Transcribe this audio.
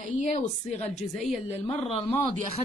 والصيغة الجزائية اللي المرة الماضية أخذنا.